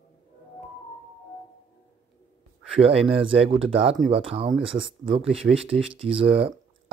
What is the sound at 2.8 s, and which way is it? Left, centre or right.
Speech, right.